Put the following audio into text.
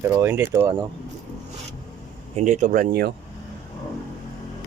Pero hindi to ano, hindi to brand new.